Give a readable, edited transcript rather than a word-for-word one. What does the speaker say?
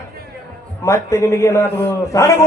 ಮತ್ತೆ ನಿಮಗೇನಾದರೂ? ನನಗೂ.